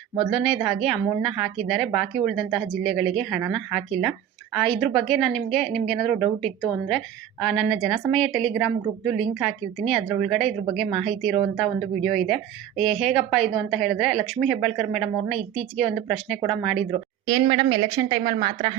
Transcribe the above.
ಮೊದಲನೇದಾಗಿ ಅಮೌಂಟ್ನ ಹಾಕಿದ್ದಾರೆ. ಬಾಕಿ ಉಳಿದಂತಹ ಜಿಲ್ಲೆಗಳಿಗೆ ಹಣನ ಹಾಕಿಲ್ಲ. ಇದ್ರ ಬಗ್ಗೆ ನಾನು ನಿಮ್ಗೆ ಏನಾದರೂ ಡೌಟ್ ಇತ್ತು ಅಂದರೆ ನನ್ನ ಜನಸಮಯ ಟೆಲಿಗ್ರಾಮ್ ಗ್ರೂಪ್ದು ಲಿಂಕ್ ಹಾಕಿರ್ತೀನಿ. ಅದರೊಳಗಡೆ ಇದ್ರ ಬಗ್ಗೆ ಮಾಹಿತಿ ಇರುವಂಥ ಒಂದು ವಿಡಿಯೋ ಇದೆ. ಹೇಗಪ್ಪ ಇದು ಅಂತ ಹೇಳಿದ್ರೆ, ಲಕ್ಷ್ಮೀ ಹೆಬ್ಬಾಳ್ಕರ್ ಮೇಡಮ್ ಅವ್ರನ್ನ ಇತ್ತೀಚೆಗೆ ಒಂದು ಪ್ರಶ್ನೆ ಕೂಡ ಮಾಡಿದರು. ಏನು ಮೇಡಮ್, ಎಲೆಕ್ಷನ್ ಟೈಮಲ್ಲಿ ಮಾತ್ರ.